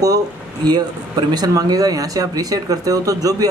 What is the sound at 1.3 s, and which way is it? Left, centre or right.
Speech, right.